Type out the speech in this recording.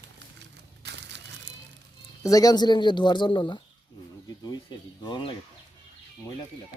জায়গা আনছিলেন যে ধোয়ার জন্য না? ধুইছে, ধোয়ান লাগে, ময়লা তুলে।